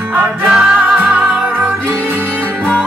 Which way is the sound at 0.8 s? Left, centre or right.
Right.